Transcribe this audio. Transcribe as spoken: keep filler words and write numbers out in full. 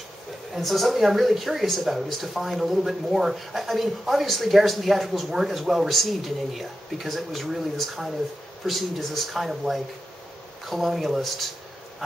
And so something I'm really curious about is to find a little bit more. I, I mean, obviously Garrison theatricals weren't as well received in India because it was really this kind of perceived as this kind of like colonialist.